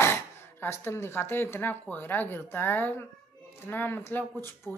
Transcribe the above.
रास्ते में दिखाते हैं, इतना कोहरा गिरता है, इतना मतलब कुछ।